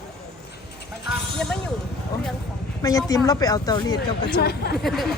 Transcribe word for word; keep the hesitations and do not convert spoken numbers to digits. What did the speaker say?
อย่ามาอยู่เรื่องของ แม่ยายติ๋มเราไปเอาเตารีดกับกระจก